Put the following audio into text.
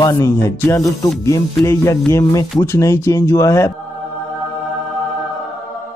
नहीं है। जी हाँ दोस्तों, गेम प्ले या गेम में कुछ नहीं चेंज हुआ है।